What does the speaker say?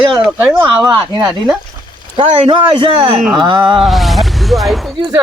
કઈ નો આવે હાથી નાથી ને? કઈ નો આવે છે. હા. બીજું આવી તો ગયું છે.